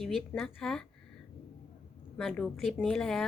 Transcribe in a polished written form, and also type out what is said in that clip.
ชีวิตนะคะ มาดูคลิปนี้แล้ว